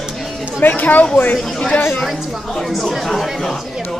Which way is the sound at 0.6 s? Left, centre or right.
Left.